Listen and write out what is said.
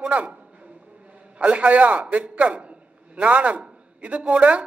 குணம் அல்ஹயா, வெட்கம், நாணம், இது கூட.